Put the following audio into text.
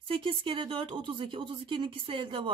8 kere 4 32. 32'nin ikisi elde var.